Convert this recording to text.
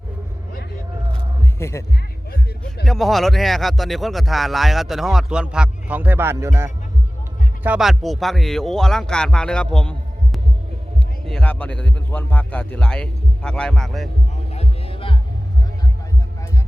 ยังมาหอดรถแห่ครับ ตอนนี้คนกระทาหลายครับ ตอนนี้ฮอดสวนผักของไทยบ้านอยู่นะ ชาวบ้านปลูกผักนี่โอ้อลังการมากเลยครับผม นี่ครับบางทีก็จะเป็นสวนผักก็ที่หลายผักหลายมากเลย